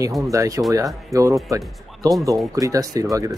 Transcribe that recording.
日本代表やヨーロッパにどんどん送り出しているわけです。